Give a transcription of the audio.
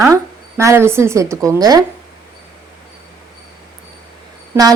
மேலே விசில் சேர்த்துக்கோங்க. 4.